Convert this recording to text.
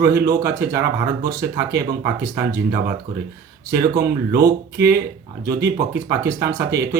লোক আছে যারা ভারতবর্ষে থাকে এবং পাকিস্তান জিন্দাবাদ করে, সেরকম লোককে যদি পাকিস্তান সাথে এত।